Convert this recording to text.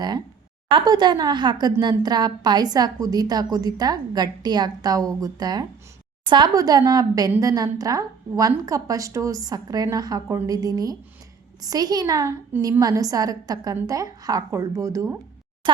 ಸಾಬುದಾನ ಹಾಕಿದ ನಂತರ ಪಾಯಸ ಕುದೀತಾ ಕುದೀತಾ ಗಟ್ಟಿ ಆಗ್ತಾ ಹೋಗುತ್ತೆ. ಸಾಬುದಾನ ಬೆಂದ ನಂತರ 1 ಕಪ್ಪಷ್ಟು ಸಕ್ಕರೆನ ಹಾಕ್ಕೊಂಡಿದ್ದೀನಿ. ಸಿಹಿನ ನಿಮ್ಮ ಅನುಸಾರಕ್ಕೆ ತಕ್ಕಂತೆ ಹಾಕ್ಕೊಳ್ಬೋದು.